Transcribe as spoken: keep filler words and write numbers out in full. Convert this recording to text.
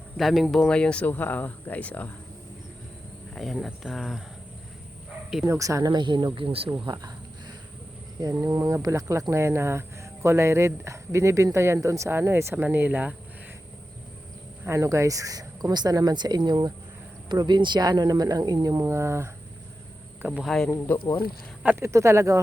Daming bunga yung suha, oh, guys, oh. Ayan at uh, hinog, sana may hinog yung suha. Yan yung mga bulaklak na yan na kulay red. Binibenta yan doon sa ano eh, sa Manila. Ano guys, kumusta naman sa inyong probinsya? Ano naman ang inyong mga kabuhayan doon? At ito talaga.